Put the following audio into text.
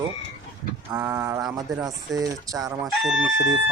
আর আমাদের আছে 4 মাসের মিশরীয়।